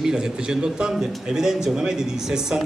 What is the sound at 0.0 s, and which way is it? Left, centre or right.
A man's voice, centre.